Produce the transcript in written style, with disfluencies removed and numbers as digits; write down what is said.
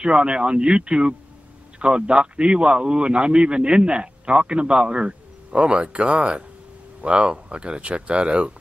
On it on YouTube. It's called Dakdiwa'u, and I'm even in that, talking about her. Oh my God. Wow, I gotta check that out.